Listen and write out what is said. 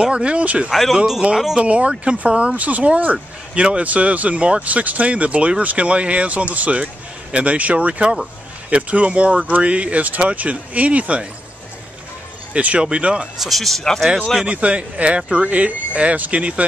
Lord heals you. The Lord confirms His word. You know, it says in Mark 16 that believers can lay hands on the sick and they shall recover. If two or more agree as touching anything, it shall be done. So she's after ask anything after it. Ask anything.